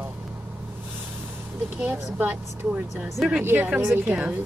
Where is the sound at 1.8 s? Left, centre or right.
Right.